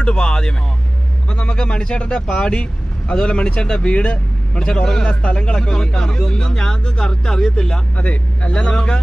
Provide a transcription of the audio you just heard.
പോവാം ആദ്യമേ. അപ്പൊ നമുക്ക് മണിച്ചേട്ടന്റെ പാടി, അതുപോലെ മണിച്ചേട്ടന്റെ വീട്, മണിച്ചേട്ടൻ ഉറങ്ങുന്ന സ്ഥലങ്ങളൊക്കെ ഒന്ന് കാണാം. ഇതൊന്നും ഞങ്ങൾക്ക് കറക്റ്റ് അറിയത്തില്ല. അതെ, എല്ലാം നമുക്ക്.